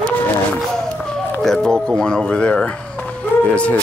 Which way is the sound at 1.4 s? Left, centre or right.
Centre.